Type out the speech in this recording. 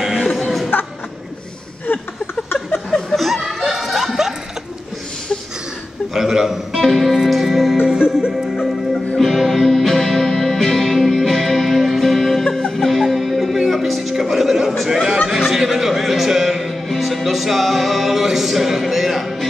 Pane Beran. Úplně jiná písnička, pane Beran. Přijde mi to večer, jsem do sálu, to je jiná.